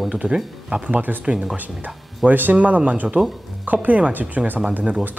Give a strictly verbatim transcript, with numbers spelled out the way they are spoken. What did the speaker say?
원두들을 납품받을 수도 있는 것입니다. 월 십만 원만 줘도 커피에만 집중해서 만드는 로스터.